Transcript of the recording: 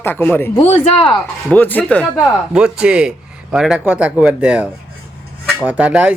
কথা কুমারে। বুঝ। বুঝছি তো, বুঝছি। আর একটা কথা কুমার দেও, কথাটা।